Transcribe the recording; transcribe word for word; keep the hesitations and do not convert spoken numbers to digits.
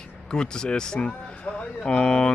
Gutes Essen. Und